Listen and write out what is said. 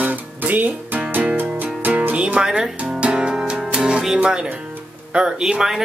D, E minor, B minor, or E minor.